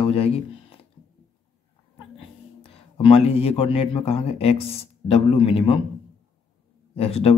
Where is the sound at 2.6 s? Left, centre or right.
Left.